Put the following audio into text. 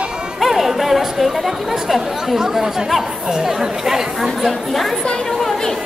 方へ移動をしていただきまして、旧校舎の安全祈願祭の方に。